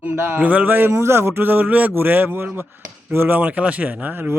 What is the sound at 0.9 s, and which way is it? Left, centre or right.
A man's voice, right.